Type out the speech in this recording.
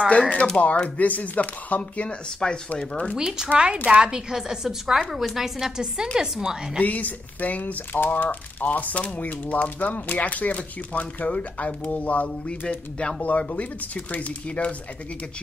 Stoka Bar. This is the pumpkin spice flavor. We tried that because a subscriber was nice enough to send us one. These things are awesome. We love them. We actually have a coupon code. I will leave it down below. I believe it's 2 Crazy Ketos. I think it gets